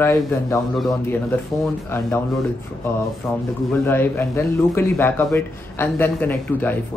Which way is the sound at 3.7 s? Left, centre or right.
Centre.